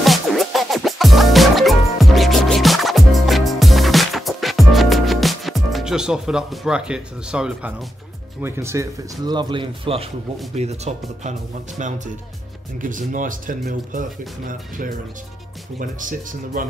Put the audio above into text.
We just offered up the bracket to the solar panel, and we can see it fits lovely and flush with what will be the top of the panel once mounted, and gives a nice 10mm perfect amount of clearance for when it sits in the run.